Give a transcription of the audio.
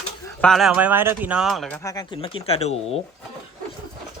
ฟ้าวแล้วไวๆ เด้อพี่น้อง แล้วก็พากันขึ้นมากินกระดูก